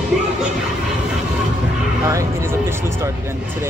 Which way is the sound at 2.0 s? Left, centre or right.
Centre.